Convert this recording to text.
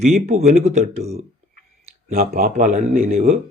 వీపు వెనుక తట్టు, నా పాపాలన్నీ నీవు.